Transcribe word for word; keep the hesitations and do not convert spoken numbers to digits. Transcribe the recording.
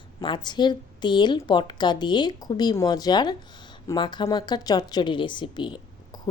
মাছের তেল পটকা দিয়ে খুবই মজার মাখা মাখা চচ্চড়ি রেসিপি।